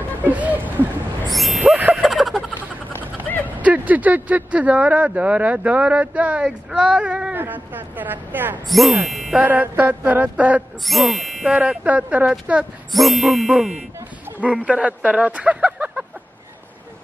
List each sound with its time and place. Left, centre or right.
0.2 s a sound: right
1.3 s a sound: centre
1.8 s a sound: right
2.0 s a sound: centre
3.4 s speech: right
7.3 s speech: right
8.6 s speech: centre
9.4 s speech: right
10.9 s speech: centre
11.5 s speech: centre
12.9 s speech: centre
14.4 s speech: centre